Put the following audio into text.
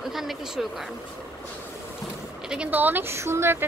ওইখান থেকে শুরু করেন। এটা কিন্তু অনেক সুন্দর একটা।